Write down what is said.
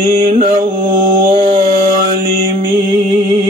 الظالمين.